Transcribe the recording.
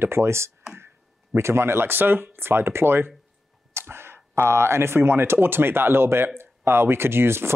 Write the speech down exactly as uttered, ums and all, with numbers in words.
Deploys. We can run it like so, fly deploy. Uh, and if we wanted to automate that a little bit, uh, we could use, for